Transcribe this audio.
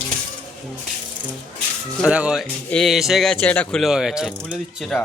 দেখো এ এসে গেছে, এটা খুলেও গেছে। খুলে দিচ্ছে এটা।